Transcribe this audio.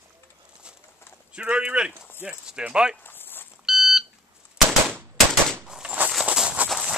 Shooter, are you ready? Yes. Stand by.